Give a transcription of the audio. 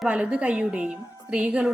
വലതു കൈയുടെയും സ്ത്രീകളുടെ.